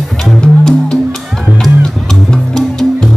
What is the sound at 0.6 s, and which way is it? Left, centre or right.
Music, centre.